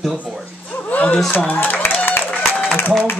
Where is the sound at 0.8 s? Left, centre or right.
Left.